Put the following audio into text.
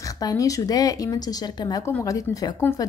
تخطانيش ودائما تنشاركها معكم وغادي تنفعكم.